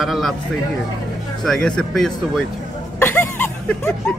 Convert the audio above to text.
Lot of lobster here. So I guess it pays to wait.